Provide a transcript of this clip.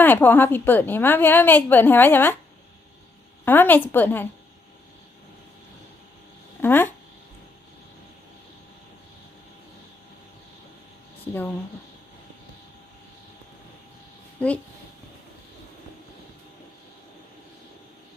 ให้พ่อเฮาพี่เปิดนี่มาพี่มาแม่สิเปิดให้ไว้ใช่ไหม เอามาแม่สิเปิดให้ เอามา สิลง เฮ้ย